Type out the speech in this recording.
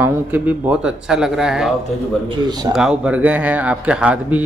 पाँव के भी बहुत अच्छा लग रहा है, घाव थे जो भर गए। घाव भर गए हैं, आपके हाथ भी।